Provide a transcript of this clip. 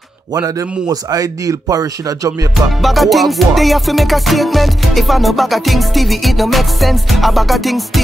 One of the most ideal parish in Jamaica. Bag of things, they have to make a statement. If I no bag of things, TV, it no make sense. A bag of things.